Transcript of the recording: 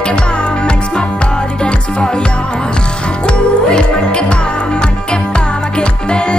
Makes my body dance for ya. Ooh, ma che va, ma che va, ma che.